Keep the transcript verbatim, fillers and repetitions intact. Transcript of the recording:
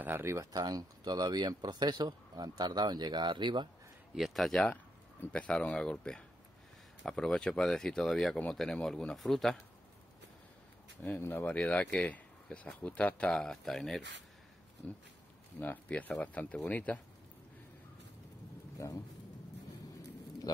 Las de arriba están todavía en proceso, han tardado en llegar arriba y estas ya empezaron a golpear. Aprovecho para decir todavía cómo tenemos algunas frutas, ¿eh? Una variedad que, que se ajusta hasta, hasta enero. ¿Eh? Unas piezas bastante bonitas. Estamos.